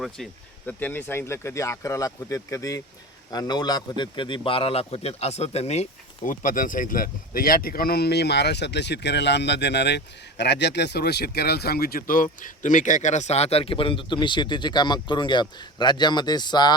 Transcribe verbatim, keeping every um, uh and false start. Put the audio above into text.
तर त्यांनी सांगितलं कधी अकरा लाख होतेत, कधी अ, नऊ लाख होतेत, कधी बारा लाख होतेत, असं त्यांनी उत्पादन सांगितलं. तर या ठिकाणून मी महाराष्ट्रातल्या शेतकऱ्याला अंदाज देणार आहे. राज्यातल्या सर्व शेतकऱ्याला सांगू इच्छितो, तुम्ही काय करा, सहा तारखेपर्यंत तुम्ही शेतीची कामं करून घ्या. राज्यामध्ये सहा.